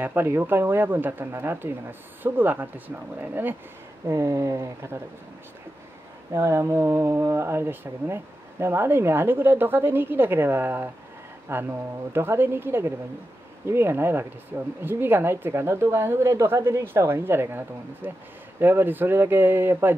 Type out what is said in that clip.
やっぱり妖怪の親分だったんだなというのがすぐ分かってしまうぐらいのね、方でございました。だからもう、あれでしたけどね。でもある意味、あれぐらいド派手に生きなければ、ド派手に生きなければ意味がないわけですよ。意味がないっていうか、あのぐらいド派手に生きた方がいいんじゃないかなと思うんですね。やっぱりそれだけ、やっぱり。